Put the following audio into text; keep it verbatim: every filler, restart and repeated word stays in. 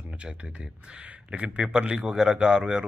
करना चाहते थे, लेकिन पेपर लीक वगैरह का R O R.